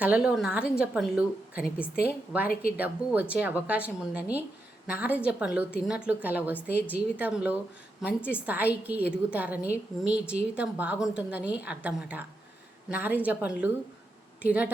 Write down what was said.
కలలో నారింజ పండ్లు కనిపిస్తే వారికి డబ్బు వచ్చే అవకాశం ఉందని, నారింజ పండ్లు తిన్నట్లు కల వస్తే జీవితంలో మంచి స్థాయికి ఎదుగుతారని, మీ జీవితం బాగుంటుందని అర్థమట. నారింజ పండ్లు తినటం.